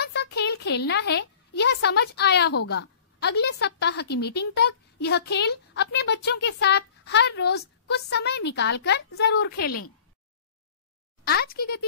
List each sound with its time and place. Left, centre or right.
0.0 s a child's voice: left
11.2 s a woman's voice: left